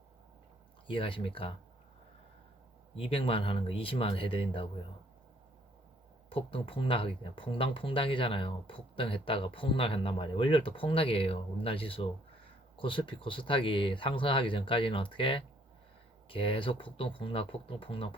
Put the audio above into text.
이해가십니까? 200만 원 하는 거 20만 원 해드린다고요. 폭등 폭락하기 때문에 퐁당퐁당이잖아요. 폭등했다가 폭락했단 말이에요. 월요일도 폭락이에요. 우리나라 지수 코스피 코스닥이 상승하기 전까지는 어떻게 계속 폭등 폭락 폭등 폭락.